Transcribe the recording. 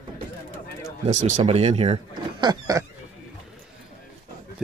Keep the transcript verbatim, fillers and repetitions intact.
Unless there's somebody in here.